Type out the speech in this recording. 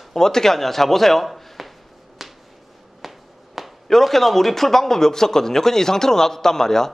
그럼 어떻게 하냐? 자, 보세요. 이렇게 나오면 우리 풀 방법이 없었거든요. 그냥 이 상태로 놔뒀단 말이야.